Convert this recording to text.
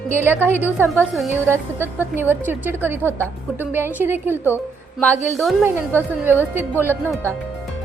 गेल्या काही दिवसांपासून युवराज सतत पत्नीवर चिडचिड करीत होता. कुटुंबियांशी देखील तो मागील 2 महिन्यांपासून व्यवस्थित बोलत नव्हता.